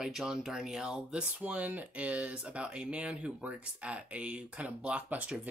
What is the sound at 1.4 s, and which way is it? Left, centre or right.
Speech, right.